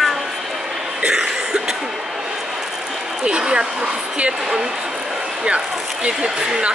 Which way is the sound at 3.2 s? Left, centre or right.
Right.